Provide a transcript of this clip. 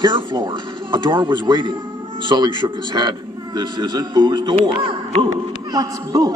Care floor. A door was waiting. Sully shook his head. This isn't Boo's door. Boo? What's Boo?